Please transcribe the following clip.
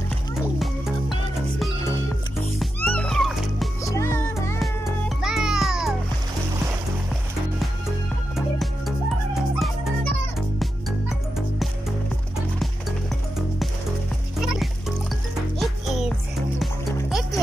Wow. It is.